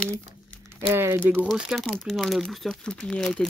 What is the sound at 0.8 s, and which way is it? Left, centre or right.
Speech, centre.